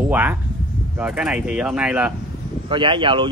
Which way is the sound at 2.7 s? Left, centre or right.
Centre.